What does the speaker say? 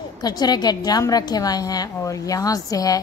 कचरे के ड्रम रखे हुए हैं और यहाँ से है।